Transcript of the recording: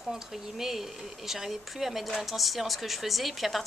Entre guillemets, et j'arrivais plus à mettre de l'intensité dans ce que je faisais. Et puis à partir